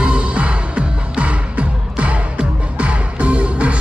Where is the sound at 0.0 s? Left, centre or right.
Right.